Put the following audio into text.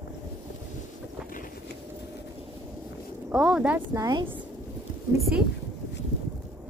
Oh, that's nice. Let me see.